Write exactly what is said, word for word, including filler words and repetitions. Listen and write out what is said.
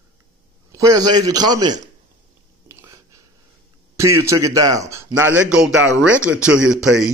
Where's Adrian's comment? Peter took it down. Now let's go directly to his page.